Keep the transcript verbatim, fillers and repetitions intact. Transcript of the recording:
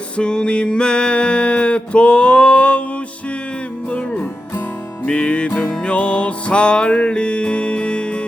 예수님의 도우심을 믿으며 살리.